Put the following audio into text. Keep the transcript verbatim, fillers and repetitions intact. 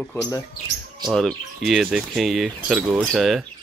खोला है और ये देखें, ये खरगोश आया है।